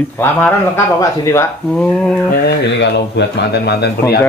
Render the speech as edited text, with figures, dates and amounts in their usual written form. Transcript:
Lamaran lengkap, Bapak, sini, Pak. Oh. Ini kalau buat manten-manten pria.